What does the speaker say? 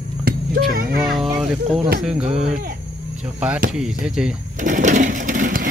Chẳng qua đi cố nó xương cái cho ba chỉ thế chị.